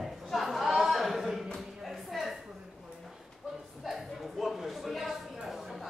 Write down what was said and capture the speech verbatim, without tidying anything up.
Так, а, X S. Вот сюда, чтобы я вас видела. Вот так.